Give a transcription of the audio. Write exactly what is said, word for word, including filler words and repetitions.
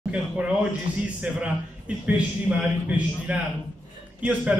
Che ancora oggi esiste fra il pesce di mare e il pesce di lago. Io spero.